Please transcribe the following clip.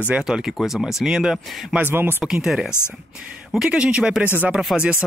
Deserto, olha que coisa mais linda. Mas vamos para o que interessa. O que que a gente vai precisar para fazer essa